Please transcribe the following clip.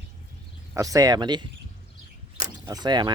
เอาแส้มาดิ เอาแส้มา